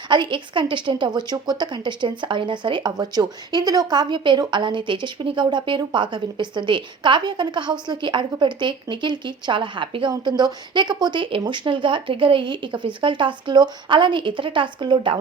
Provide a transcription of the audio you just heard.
అది X contestant అవ్వచ్చు, కొత్త కంటెస్టెంట్స్ అయినా సరే అవ్వచ్చు. ఇందులో కావ్య పేరు అలానే తేజస్విని గౌడ పేరు బాగా వినిపిస్తుంది. కావ్య కనుక హౌస్లోకి అడుగు పెడితే నిఖిల్కి చాలా హ్యాపీగా ఉంటుందో లేకపోతే ఎమోషనల్గా ట్రిగర్ అయ్యి ఇక ఫిజికల్ టాస్క్లో అలానే ఇతర టాస్క్ల్లో డౌన్.